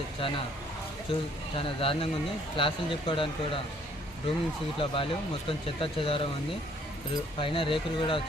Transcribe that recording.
చాలా చాలా దారుణంగా ఉంది. క్లాసులు చెప్పుకోవడానికి కూడా రూమ్స్ ఇట్లా బాగాలేవు. మొత్తం చెత్త చెదారం ఉంది. పైన రేకులు కూడా.